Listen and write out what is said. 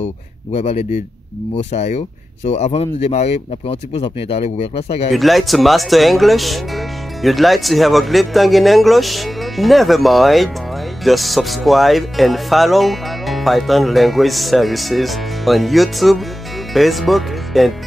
Nou pral pale de mo sa yo. So, avan menm nou demare, n ap pran yon ti poz, n ap tounen talè pou bèl klas la, guys. You'd like to master English? You'd like to have a glip tongue in English? Never mind. Just subscribe and follow Python Language Services on YouTube, Facebook, and